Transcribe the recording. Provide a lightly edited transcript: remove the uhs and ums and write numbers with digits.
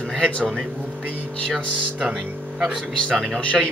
And the heads on it will be just stunning, absolutely stunning. I'll show you.